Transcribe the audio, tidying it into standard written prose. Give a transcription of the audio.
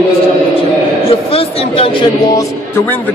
Championship. Your first intention was to win the